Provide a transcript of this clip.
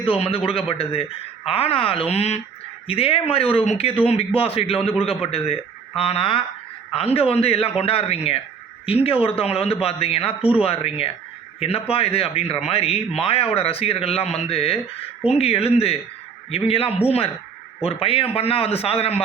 முக்கியத்துவம் வந்து கொடுக்கப்பட்டது. ஆனாலும் இதே மாதிரி ஒரு முக்கியத்துவம் பிக் பாஸ் வீட்டில் வந்து கொடுக்கப்பட்டது. ஆனால் அங்கே வந்து எல்லாம் கொண்டாடுறீங்க, இங்கே ஒருத்தவங்களை வந்து பார்த்தீங்கன்னா தூர்வாடுறீங்க, என்னப்பா இது அப்படின்ற மாதிரி மாயாவோட ரசிகர்கள்லாம் வந்து பொங்கி எழுந்து இவங்கெல்லாம் பூமர், ஒரு பையன் பண்ணால் வந்து சாதனை.